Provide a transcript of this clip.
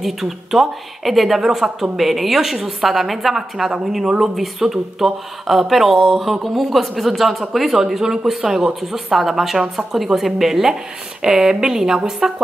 Di tutto ed è davvero fatto bene. Io ci sono stata mezza mattinata, quindi non l'ho visto tutto, però comunque ho speso già un sacco di soldi solo in questo negozio sono stata, ma c'era un sacco di cose belle. Bellina questa qua.